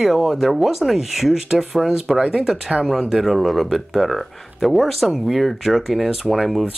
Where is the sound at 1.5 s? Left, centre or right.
Centre.